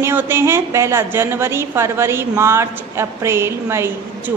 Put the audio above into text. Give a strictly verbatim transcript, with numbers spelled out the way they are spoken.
होते हैं। पहला जनवरी, फरवरी, मार्च, अप्रैल, मई, जून।